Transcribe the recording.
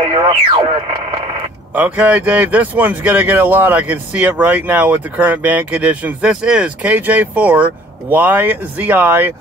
You're up there. Okay, Dave, this one's going to get a lot. I can see it right now with the current band conditions. This is KJ4 YZI.